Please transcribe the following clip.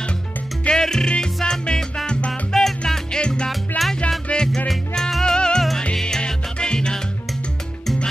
Qué risa me daba verla en la playa de Greña. María ya está peina.